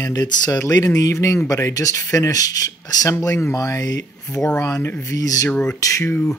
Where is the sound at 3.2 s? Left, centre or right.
Left.